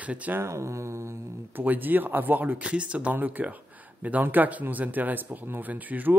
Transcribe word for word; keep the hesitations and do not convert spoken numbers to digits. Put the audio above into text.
Chrétien, on pourrait dire avoir le Christ dans le cœur. Mais dans le cas qui nous intéresse pour nos vingt-huit jours,